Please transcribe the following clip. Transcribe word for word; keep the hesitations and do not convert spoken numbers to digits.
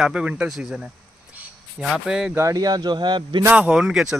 यहाँ पे winter season है, यहाँ पे गाड़ियाँ जो है बिना हॉर्न के चल।